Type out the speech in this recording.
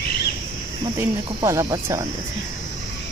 म त यिनीहरूको पला पर्छ भन्दैछु।